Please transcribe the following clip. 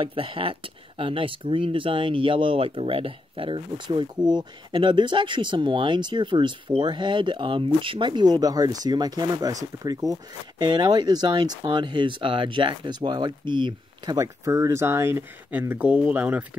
Like the hat, a nice green design, yellow, like the red feather, looks really cool. And there's actually some lines here for his forehead, which might be a little bit hard to see on my camera, but I think they're pretty cool. And I like the designs on his jacket as well. I like the kind of like fur design and the gold. I don't know if you can